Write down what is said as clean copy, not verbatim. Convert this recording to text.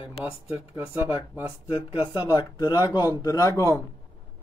Mustard Gas'a bak, Mustard Gas'a bak. Dragon, Dragon.